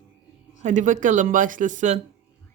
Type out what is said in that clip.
Hadi bakalım başlasın.